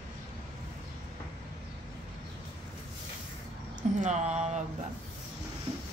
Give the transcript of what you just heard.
No, vabbè.